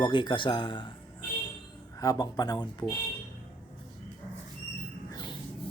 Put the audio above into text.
Wagi ka sa habang panahon po.